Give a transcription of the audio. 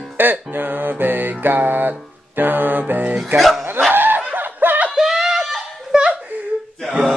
Don't be God. Don't be God.